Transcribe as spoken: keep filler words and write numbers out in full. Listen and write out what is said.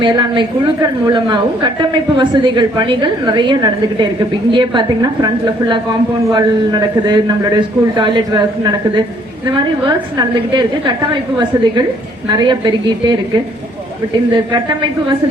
மேலாண்மை குழுக்கள் மூலமாகவும் கட்டமைப்பு வசதிகள் பணிகள் நிறைய நடந்துகிட்டே இருக்கு. இப்ப இங்கேயே பாத்தீங்கன்னா ஃப்ரண்ட்ல ஃபுல்லா காம்பவுண்ட் வால் நடக்குது, நம்மளுடைய school toilet work நடக்குது. இந்த மாதிரி ஒர்க்ஸ் நடந்துகிட்டே இருக்கு. கட்டமைப்பு வசதிகள் நிறைய பெருகிட்டே இருக்கு. பட் இந்த கட்டமைப்பு வசதி.